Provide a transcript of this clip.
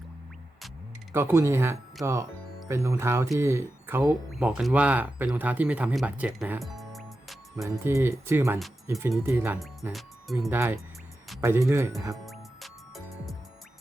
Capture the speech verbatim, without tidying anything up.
ก็คู่นี้ฮะก็เป็นรองเท้าที่เขาบอกกันว่าเป็นรองเท้าที่ไม่ทำให้บาดเจ็บนะฮะ เหมือนที่ชื่อมัน Infinity Run นะวิ่งได้ ไปเรื่อยๆนะครับ